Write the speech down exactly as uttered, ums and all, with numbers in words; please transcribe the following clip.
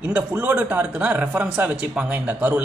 இந்த full load dark தான் ரெஃபரன்ஸாக வச்சுப்பாங்க இந்த கருவில்.